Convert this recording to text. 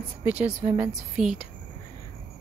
Which is women's feet.